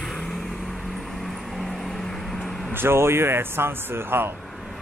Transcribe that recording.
9月30号。